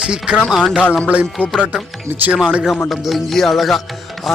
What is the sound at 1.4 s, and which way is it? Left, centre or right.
Speech, left.